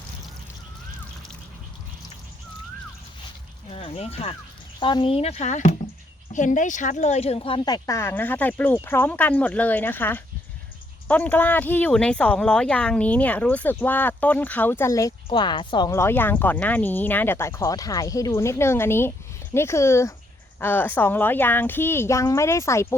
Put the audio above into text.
นี่ค่ะ ตอนนี้นะคะ เห็นได้ชัดเลยถึงความแตกต่างนะคะ แต่ปลูกพร้อมกันหมดเลยนะคะ ต้นกล้าที่อยู่ใน2ล้อยางนี้เนี่ยรู้สึกว่าต้นเขาจะเล็กกว่า2ล้อยางก่อนหน้านี้นะ เดี๋ยวต่ายขอถ่ายให้ดูนิดนึงอันนี้ นี่คือ2ล้อยางที่ยังไม่ได้ใส่ปุ๋ย